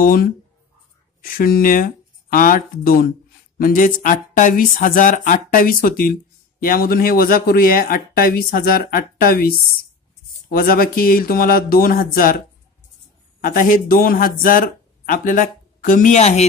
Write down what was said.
2082 म्हणजेच 28,028 होतील. यामधून हे वजा करूया, 28,028 वजाबाकी येईल तुम्हाला 2000. आता हे 2000 आपल्याला कमी आहे.